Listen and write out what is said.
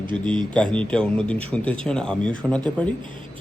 যদি কাহিনীটা অন্যদিন শুনতে চান আমিও শোনাতে পারি।